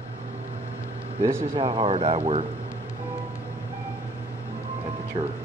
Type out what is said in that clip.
This is how hard I work at the church.